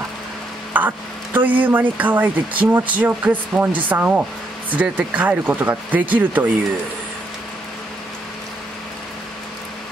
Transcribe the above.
あっという間に乾いて気持ちよくスポンジさんを連れて帰ることができるという。